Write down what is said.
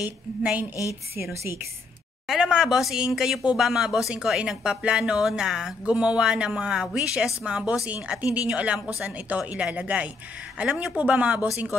9806. Hello mga bossing, kayo po ba mga bossing ko ay nagpaplano na gumawa ng mga wishes mga bossing at hindi nyo alam kung saan ito ilalagay? Alam nyo po ba mga bossing ko